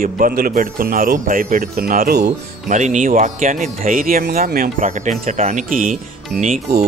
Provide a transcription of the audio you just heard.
ఇబ్బందులు పెడుతున్నారు, భయపెడుతున్నారు. మరి నీ వాక్యాన్ని ధైర్యంగా మేము ప్రకటించటానికి నీకు